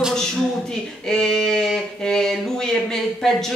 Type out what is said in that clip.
Conosciuti, e lui è peggio.